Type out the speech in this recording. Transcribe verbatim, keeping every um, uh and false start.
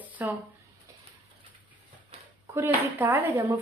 Curiosità, vediamo.